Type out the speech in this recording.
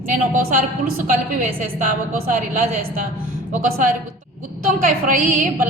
నేను ఒక్కోసారి పులుసు కలిపి వేసేస్తా, ఒక్కోసారి ఇలా చేస్తా, ఒక్కోసారి గుత్తొంకాయ ఫ్రై.